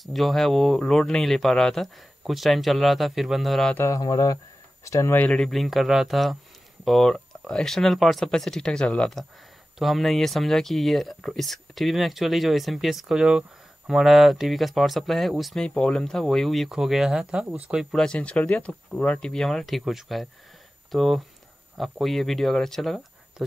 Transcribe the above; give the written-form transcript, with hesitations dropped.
जो है वो लोड नहीं ले पा रहा था, कुछ टाइम चल रहा था फिर बंद हो रहा था, हमारा stand by LED blink कर रहा था और external power supply से ठीक ठाक चल रहा था। तो हमने ये समझा कि ये इस टीवी में एक्चुअली जो SMPS का जो हमारा टीवी का पावर सप्लाई है उसमें ही प्रॉब्लम था, वही वीक हो गया है था, उसको ही पूरा चेंज कर दिया तो पूरा टीवी हमारा ठीक हो चुका है। तो आपको ये वीडियो अगर अच्छा लगा तो।